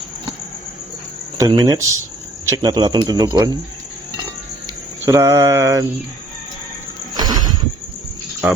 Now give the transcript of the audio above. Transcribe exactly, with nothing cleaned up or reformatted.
ten minutes. Check nato natong tinugon. Suran.